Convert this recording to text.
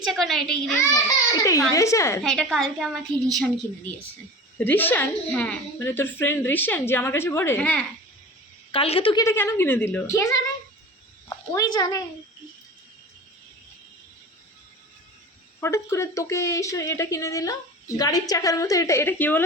চাকা না, এটা ইরেজার। এটা ইরেজার? হ্যাঁ, এটা কালকে আমাকে রিশান কিনে দিয়েছে। রিশান? হ্যাঁ। মানে তোর ফ্রেন্ড রিশান, যে আমার কাছে পড়ে? হ্যাঁ। কালকে তোকে এটা কেন কিনে দিল? কে জানে, ওই জানে। হঠাৎ করে তোকে এসে এটা কিনে দিল, গাড়ির চাকার মতো। এটা কি বলো?